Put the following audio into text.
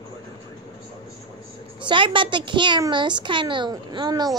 Sorry about the camera. It's kind of, I don't know.